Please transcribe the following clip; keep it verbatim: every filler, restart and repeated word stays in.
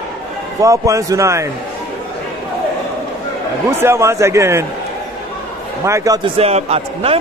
Four points to nine. A good serve once again. Michael to serve at nine.